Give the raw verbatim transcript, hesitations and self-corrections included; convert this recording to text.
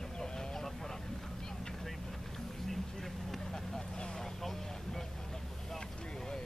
Left foot up. Same thing. You see two different movements. Coach, good. Left foot down. Three away.